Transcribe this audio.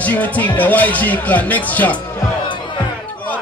G thing, the YG clan, next track.